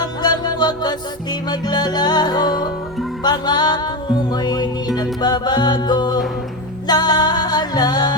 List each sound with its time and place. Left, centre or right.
0.0 s music: centre